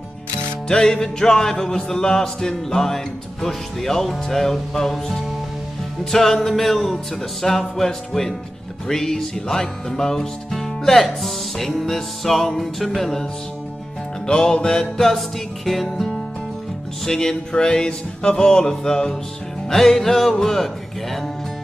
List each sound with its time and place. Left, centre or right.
0.7 s music: centre
6.1 s music: centre
17.0 s music: centre
20.3 s a man's voice: centre